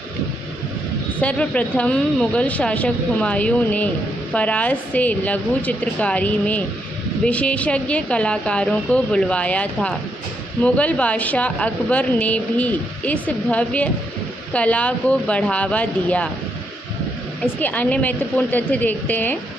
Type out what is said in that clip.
सर्वप्रथम मुगल शासक हुमायूं ने फराज से लघु चित्रकारी में विशेषज्ञ कलाकारों को बुलवाया था। मुगल बादशाह अकबर ने भी इस भव्य कला को बढ़ावा दिया। इसके अन्य महत्वपूर्ण तथ्य देखते हैं।